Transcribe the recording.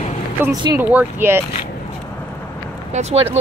Doesn't seem to work yet. That's what it looks.